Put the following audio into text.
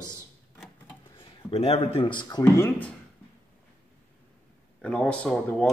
When everything's cleaned and also the water.